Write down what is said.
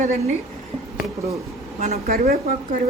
కదండి. ఇప్పుడు మనం కరివేపాకు.